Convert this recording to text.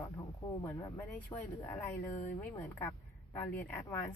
อนของครูเหมือนแบบไม่ได้ช่วยเหลืออะไรเลย ไม่เหมือนกับตอนเรียน Advanced.